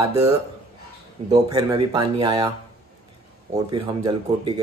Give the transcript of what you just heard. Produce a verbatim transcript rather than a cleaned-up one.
बाद दोपहर में भी पानी आया और फिर हम जलकोटी गए।